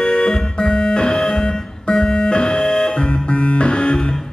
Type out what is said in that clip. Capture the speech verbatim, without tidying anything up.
(no speech)